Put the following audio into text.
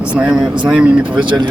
Znajomi mi powiedzieli,